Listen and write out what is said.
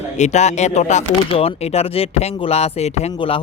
এটা এতটা ওজন, এটার যে ঠ্যাংগুলা আছে এই ঠ্যাংগুলা।